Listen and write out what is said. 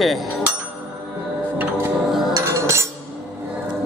Okay.